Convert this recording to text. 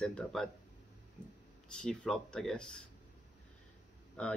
Center, but she flopped, I guess.